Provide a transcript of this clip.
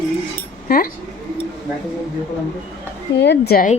হ্যাঁ, এ যাই।